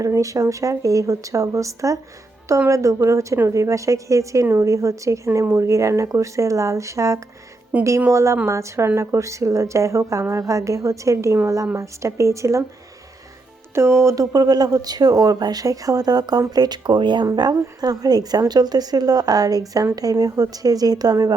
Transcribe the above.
সংসার, এই হচ্ছে অবস্থা। তো আমরা দুপুরে হচ্ছে নুরির বাসায় খেয়েছি। নুরি হচ্ছে এখানে মুরগি রান্না করছে, লাল শাক, ডিমওয়ালা মাছ রান্না করছিল। যাই হোক, আমার ভাগ্যে হচ্ছে ডিমওয়ালা মাছটা পেয়েছিলাম। তো দুপুরবেলা হচ্ছে ওর বাসায় খাওয়া দাওয়া কমপ্লিট করি আমরা। আমার এক্সাম চলতেছিল, আর এক্সাম টাইমে হচ্ছে যেহেতু আমি